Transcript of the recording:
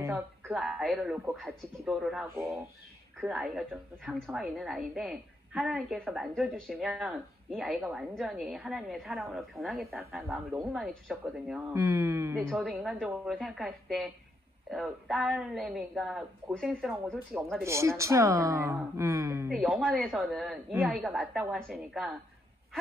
그래서 그 아이를 놓고 같이 기도를 하고 그 아이가 좀 상처가 있는 아이인데 하나님께서 만져주시면 이 아이가 완전히 하나님의 사랑으로 변하겠다는 마음을 너무 많이 주셨거든요. 근데 저도 인간적으로 생각했을 때 딸내미가 고생스러운 거 솔직히 엄마들이 원하는 거 싫죠. 아니잖아요. 근데 영안에서는 이 아이가 맞다고 하시니까.